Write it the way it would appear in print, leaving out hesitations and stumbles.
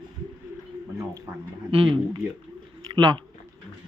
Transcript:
มันออกฝั่งบ้านพี่อูเยอะ เหรอ?